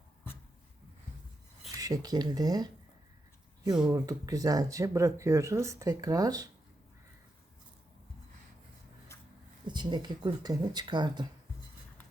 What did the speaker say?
Şu şekilde yoğurduk güzelce. Bırakıyoruz. Tekrar içindeki gluteni çıkardım.